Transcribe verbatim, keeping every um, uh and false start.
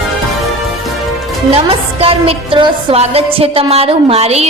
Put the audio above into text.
નમસ્કાર મિત્રો, સ્વાગત છે તમારું મારી.